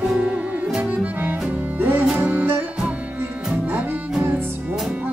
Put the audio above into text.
Det händer alltid när vi möts för.